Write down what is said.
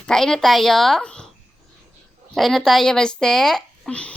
Kain na tayo? Kain na tayo, Baste?